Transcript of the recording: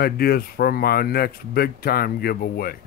Ideas for my next big time giveaway.